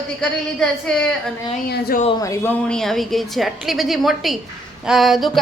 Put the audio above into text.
કરી લીધા છે અને અહીંયા જો મારી બહુણી આવી ગઈ છે. આટલી બધી મોટી આ દુકાન.